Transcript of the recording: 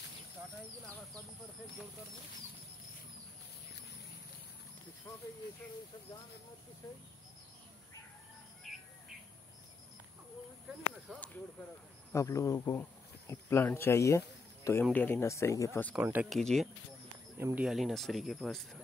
आप लोगों को प्लांट चाहिए तो MD Ali nursery के पास कांटेक्ट कीजिए। MD Ali nursery के पास।